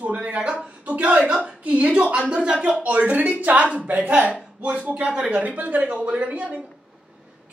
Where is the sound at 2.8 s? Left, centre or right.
Right.